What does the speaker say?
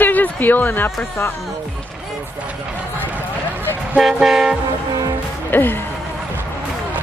She was just fueling up or something.